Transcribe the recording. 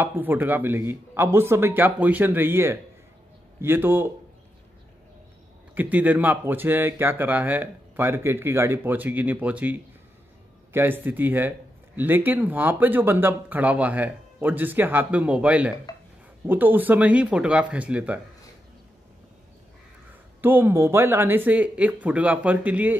आपको फोटोग्राफ मिलेगी। अब उस समय क्या पोजीशन रही है, ये तो कितनी देर में आप पहुंचे हैं, क्या करा है, फायर ब्रिगेड की गाड़ी पहुंची कि नहीं पहुंची, क्या स्थिति है। लेकिन वहां पे जो बंदा खड़ा हुआ है और जिसके हाथ में मोबाइल है, वो तो उस समय ही फोटोग्राफ खींच लेता है। तो मोबाइल आने से एक फोटोग्राफर के लिए।